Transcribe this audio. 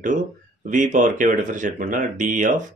To v power கேவை differentiate பண்ணால் D of.